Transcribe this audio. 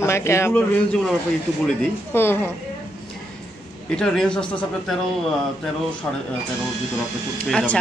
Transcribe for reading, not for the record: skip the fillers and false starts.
এগুলোর রেঞ্জ যেমন আপনাকে একটু বলে দিই। এটা রেঞ্জ আস্তে আস্তে আপনার 13, 13.5 ভিতরে আপনি পেয়ে যাবেন।